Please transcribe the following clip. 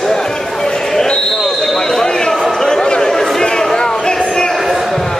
Yeah. My brother just found out.